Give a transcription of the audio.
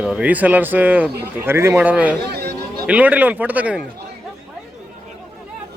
Resellers ಖರೀದಿ ಮಾಡೋರು ಇಲ್ಲಿ ನೋಡ್ರಿ, ಒಂದು ಫೋಟೋ ತಗೊಂಡಿನಿ.